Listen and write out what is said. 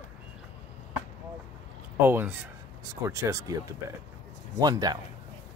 Owens Skorczewski up to bat. One down.